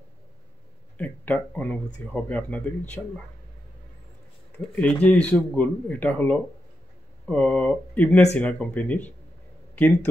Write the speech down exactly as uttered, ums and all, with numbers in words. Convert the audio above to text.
একটা অনুভূতি হবে আপনাদের ইনশাল্লাহ। তো এই যে ইসবগুল, এটা হলো ইবনে সিনা কোম্পানির, কিন্তু।